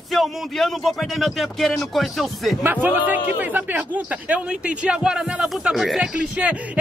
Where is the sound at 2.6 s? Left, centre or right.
Right.